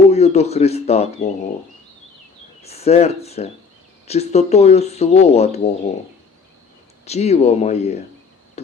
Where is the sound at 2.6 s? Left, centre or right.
Centre.